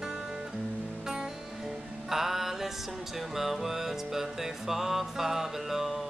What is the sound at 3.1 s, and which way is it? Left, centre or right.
Music, centre.